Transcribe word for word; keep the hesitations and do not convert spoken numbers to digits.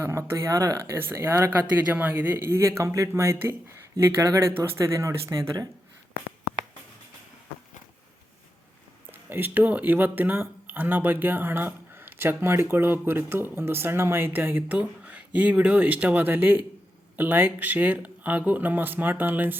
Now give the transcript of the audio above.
ಮತ್ತು ಯಾರ ಎಸ್ ಯಾರ ಖಾತೆಗೆ ಜಮಾ ಆಗಿದೆ, ಹೀಗೆ ಕಂಪ್ಲೀಟ್ ಮಾಹಿತಿ ಇಲ್ಲಿ ಕೆಳಗಡೆ ತೋರಿಸ್ತಾ ಇದೆ ನೋಡಿ ಸ್ನೇಹಿತರೆ. ಇಷ್ಟು ಇವತ್ತಿನ ಅನ್ನಭಾಗ್ಯ ಹಣ ಚೆಕ್ ಮಾಡಿಕೊಳ್ಳುವ ಕುರಿತು ಒಂದು ಸಣ್ಣ ಮಾಹಿತಿ ಆಗಿತ್ತು. ಈ ವಿಡಿಯೋ ಇಷ್ಟವಾದಲ್ಲಿ ಲೈಕ್, ಶೇರ್ ಹಾಗೂ ನಮ್ಮ ಸ್ಮಾರ್ಟ್ ಆನ್ಲೈನ್.